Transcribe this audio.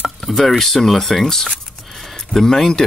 Very similar things. The main